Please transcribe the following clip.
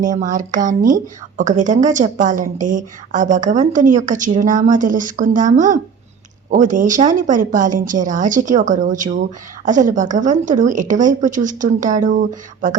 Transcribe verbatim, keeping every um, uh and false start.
మార్గాన్ని ఒక విధంగా చెప్పాలంటే ఆ భగవంతుని యొక్క చిరునామా తెలుసుకుందామా? ఓ దేశాన్ని పరిపాలించే రాజుకి ఒకరోజు అసలు భగవంతుడు ఎటువైపు చూస్తుంటాడు? భగ.